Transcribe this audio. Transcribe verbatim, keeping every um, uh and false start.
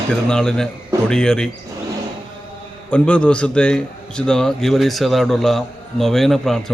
തിരുനാളിന് കൊടിയേറി. ഒൻപത് ദിവസത്തെ വിശുദ്ധ ഗീവർഗീസ് നൊവേന പ്രാർത്ഥന.